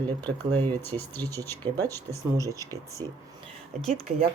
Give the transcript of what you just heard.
Приклею ці стрічечки, бачите, смужечки ці. Дітки, як